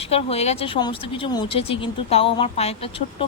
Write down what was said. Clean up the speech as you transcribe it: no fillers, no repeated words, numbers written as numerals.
পরিষ্কার হয়ে গেছে, সমস্ত কিছু মুছেছি, কিন্তু তাও আমার পায়ে একটা ছোট্ট।